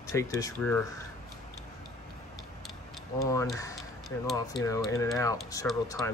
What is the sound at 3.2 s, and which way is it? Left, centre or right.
Speech, centre.